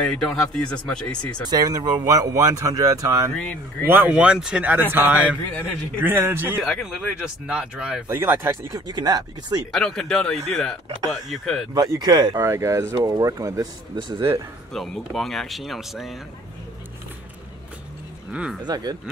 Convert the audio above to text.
I don't have to use this much AC. So saving the world one Tundra at a time. Green energy. One tin at a time. Green energy. Green energy. I can literally just not drive. Like you can like text. You can nap. You can sleep. I don't condone that you do that, but you could. But you could. All right, guys. This is what we're working with. This is it. Little mukbang action. You know what I'm saying? Is that good?